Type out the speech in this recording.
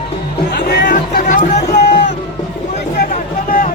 अरे, आमच्या गावला पैसे घातला नाही.